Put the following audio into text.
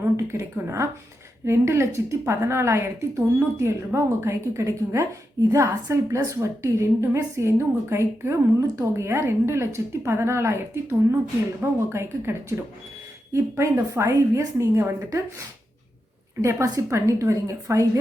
Amount கிடைக்கும்னா, 2,14,097 ரூபாய் உங்கள் கைக்கு கிடைக்குங்க. இது அசல் ப்ளஸ் வட்டி ரெண்டுமே சேர்ந்து உங்கள் கைக்கு முழு தொகையாக 2,14,097 ரூபாய் உங்கள் கைக்கு கிடைச்சிடும். இப்போ இந்த 5 இயர்ஸ் நீங்கள் வந்துட்டு டெபாசிட் பண்ணிட்டு வரீங்க. 5.